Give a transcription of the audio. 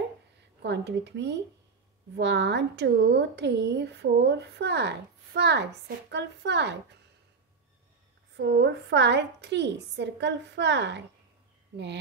Count with me. 1 2 3 4 5 5, circle 5 4 5 3, circle 5.